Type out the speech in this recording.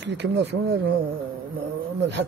L'équipe nationale ما لحقت.